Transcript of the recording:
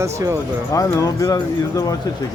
Şey oldu. Aynen, o biraz izdivaça çekildi.